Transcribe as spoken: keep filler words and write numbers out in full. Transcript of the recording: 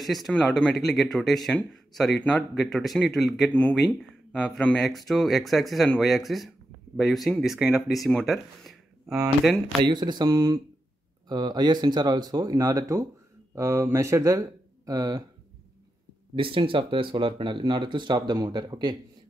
System will automatically get rotation. Sorry, it not get rotation, it will get moving uh, from X to X axis and Y axis by using this kind of D C motor. Uh, and then I used some uh, I R sensor also in order to uh, measure the uh, distance of the solar panel in order to stop the motor. Okay.